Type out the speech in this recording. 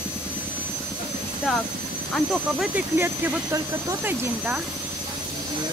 Так, Антоха, в этой клетке вот только тот один, да?